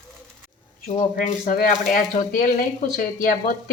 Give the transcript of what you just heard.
જુઓ ફ્રેન્ડ્સ, હવે આપણે આ જો તેલ નાખ્યું છે ત્યાં બધે.